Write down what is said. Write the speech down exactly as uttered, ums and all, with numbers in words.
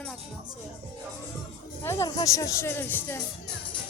Makinesi. Evet arkadaşlar, şöyle işte.